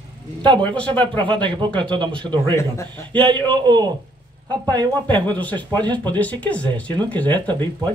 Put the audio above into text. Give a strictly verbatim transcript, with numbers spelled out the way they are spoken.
Tá bom, e você vai provar daqui a pouco cantando a música do Reagan. E aí, ô, ô, rapaz, uma pergunta, vocês podem responder se quiser. Se não quiser, também pode.